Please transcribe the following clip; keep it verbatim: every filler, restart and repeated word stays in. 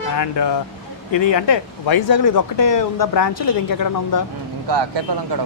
And ఇది అంటే వైజాగ్లో ఇది ఒక్కటే ఉందా బ్రాంచ్, లేదా ఇంకెక్కడైనా ఉందా? ఇంకా అక్కయ్యపాలెం కూడా.